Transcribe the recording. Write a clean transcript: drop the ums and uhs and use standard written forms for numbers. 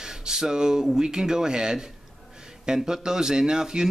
So we can go ahead and put those in. Now, if you